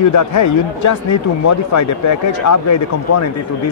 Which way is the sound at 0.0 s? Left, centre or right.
Left.